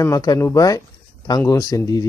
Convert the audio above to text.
Makan ubat, tanggung sendiri.